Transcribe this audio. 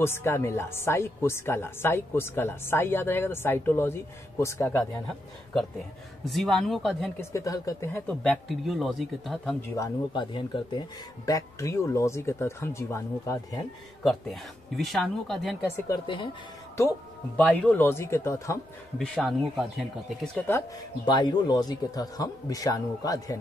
कोशिका में ला, साई कोशिका ला, साई कोशिका ला, साई याद रहेगा तो साइटोलॉजी कोशिका का अध्ययन हम करते हैं। जीवाणुओं का अध्ययन किसके तहत करते हैं? तो बैक्टीरियोलॉजी के तहत हम जीवाणुओं का अध्ययन करते हैं। बैक्टीरियोलॉजी के तहत हम जीवाणुओं का अध्ययन करते हैं। विषाणुओं का अध्ययन कैसे करते हैं? तो वायरोलॉजी के तहत हम विषाणुओं का अध्ययन करते हैं। किसके तहत? वायरोलॉजी के तहत हम विषाणुओं का अध्ययन।